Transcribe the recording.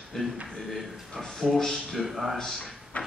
They are forced to ask.